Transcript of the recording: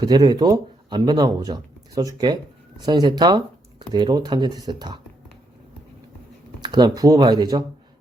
그대로 해도 안 변하고 오죠. 써줄게. 사인 세타 그대로 탄젠트 세타. 그 다음 부호 봐야 되죠.